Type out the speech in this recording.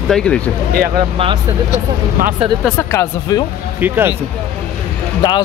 Da igreja. E agora massa dentro dessa casa, viu? Que casa? Da